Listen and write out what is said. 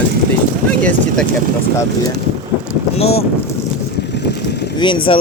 Ну, є і таке проскакує. Ну, він.